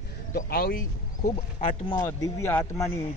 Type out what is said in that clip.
તો આવી ખૂબ દિવ્ય આત્માની.